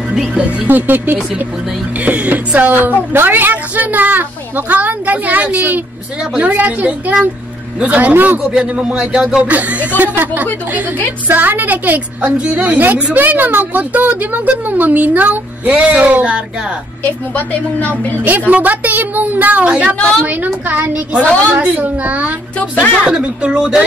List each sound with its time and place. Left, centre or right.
0.7 s a woman's voice: right
8.5 s speech: centre
9.5 s a woman's voice: right
12.3 s a woman's voice: centre
17.0 s a woman's voice: left
18.5 s a woman's voice: right
23.0 s speech: centre